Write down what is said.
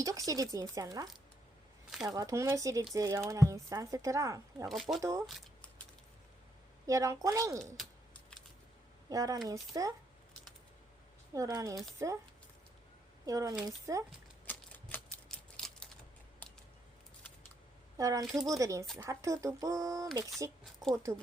귀족 시리즈 인스였나? 이거 동물 시리즈 여운형 인스 한 세트랑 이거 뽀두, 이런 꼬냉이, 요런 인스, 요런 인스, 요런 인스, 요런 두부들 인스, 하트 두부, 멕시코 두부.